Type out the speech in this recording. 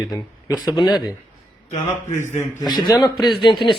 Gedin. Yoxsa bu nədir? Cənab prezidentin Əşi, cənab prezidentini.